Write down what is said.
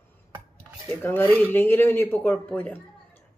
Chicken കറി ഇല്ലെങ്കിലും ഇനിയിപ്പോൾ കുഴപ്പമില്ല.